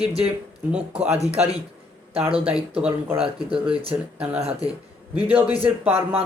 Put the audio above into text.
যে মুখ্য আধিকারিক তারও দায়িত্ব পালন করা কিন্তু রয়েছেন ওনার হাতে। বিডিও অফিসের।